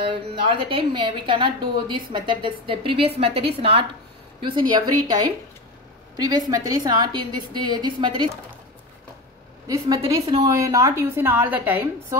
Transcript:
All the time we cannot do this method. The previous method is not used in every time. Previous method is not in this. This method is not used in all the time. So